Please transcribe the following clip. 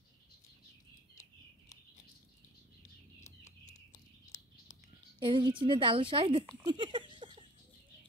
Evin içine de alışaydı.